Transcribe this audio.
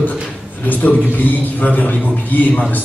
Le stock du pays qui va vers l'immobilier.